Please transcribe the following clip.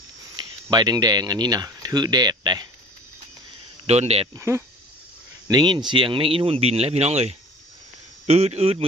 ใบแดงๆ อันนี้นะ ถืกแดดได้ โดนแดด ได้ยินเสียงแมงอีนูนบินแล้วพี่น้องเอ้ย อืดๆ เมื่